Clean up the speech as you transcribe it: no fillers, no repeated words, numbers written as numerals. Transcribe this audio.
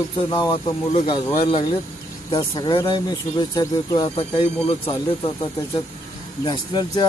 नाव आता मुलं गाजवायला लागलेत, त्या सगळ्यांनाही मी शुभेच्छा देतोय. आता काही मुलं चाललेत, आता त्याच्यात नॅशनलच्या.